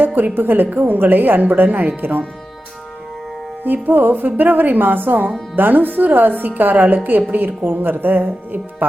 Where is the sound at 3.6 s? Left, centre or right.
Right.